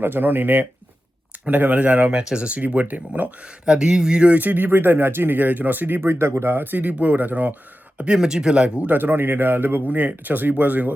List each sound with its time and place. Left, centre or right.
0.0 s speech: right; by 4.4 s centre
4.4 s speech: right
7.9 s speech: centre
9.0 s speech: right